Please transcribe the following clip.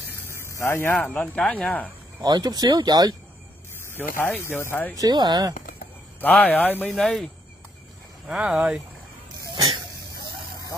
Đây nha, lên cá nha. Rồi chút xíu trời. Chưa thấy, chưa thấy. Xíu à. Trời ơi, mini. Má ơi.